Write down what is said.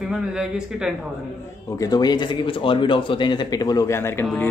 Female मिल जाएगी इसकी 10,000 में। ओके, तो भैया जैसे कि कुछ और भी डॉग्स होते हैं जैसे पिटबुल हो गया, अमेरिकन बुली।